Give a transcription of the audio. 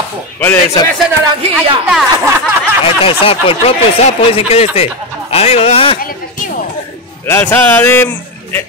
¿Cuál es el sapo? Esa naranjilla. Ahí está el sapo, el propio sapo, dicen que es este. Amigos, ¿ah? El efectivo. La alzada de...